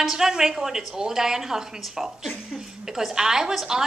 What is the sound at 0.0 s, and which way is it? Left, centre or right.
A woman's voice, centre.